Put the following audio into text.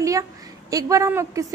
लिया। एक बार हम किसी